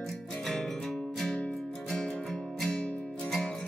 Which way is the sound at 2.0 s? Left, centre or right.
Centre.